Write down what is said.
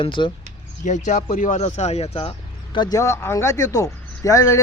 घ्यायच्या परिवाराचा याचा का जेव्हा अंगात येतो त्यावेळेस.